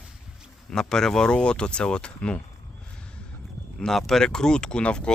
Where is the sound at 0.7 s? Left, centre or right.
Centre.